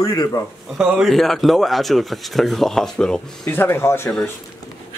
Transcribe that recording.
You did, bro. Yeah, Noah actually looks like he's gonna go to the hospital. He's having hot shivers.